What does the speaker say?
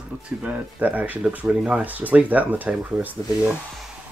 Look too bad. That actually looks really nice. Just leave that on the table for the rest of the video.